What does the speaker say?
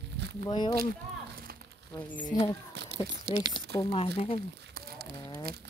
Bayom. Presko manen.